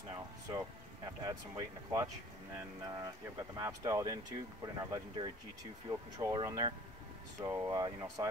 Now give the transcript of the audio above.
Now. So I have to add some weight in the clutch, and then yeah, we've got the maps dialed in too. Put in our legendary G2 fuel controller on there. So you know, side.